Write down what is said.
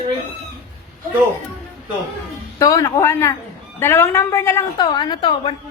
Two. Two. To, nakuha na. Dalawang number na lang to. Ano to?